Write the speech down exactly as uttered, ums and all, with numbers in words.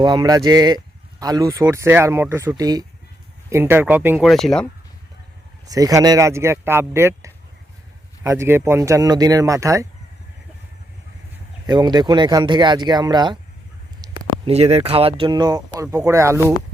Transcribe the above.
তো আমরা যে আলু, সর্ষে আর মটরশুঁটি ইন্টারক্রপিং করেছিলাম, সেইখানের আজকে একটা আপডেট, আজকে পঞ্চান্ন দিনের মাথায়। এবং দেখুন, এখান থেকে আজকে আমরা নিজেদের খাওয়ার জন্য অল্প করে আলু।